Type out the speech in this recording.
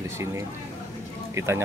Di sini. Kita.